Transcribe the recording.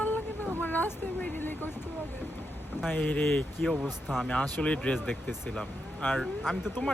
লাগে না, আমার রাস্তায় বেরিয়ে কষ্ট লাগে। রে কি অবস্থা, আমি আসলে ড্রেস দেখতেছিলাম, আর আমি তো তোমার।